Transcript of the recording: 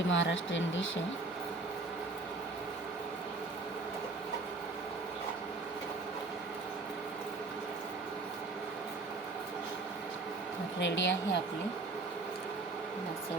Maharashtrian dish आहे. Ready आहे आपली.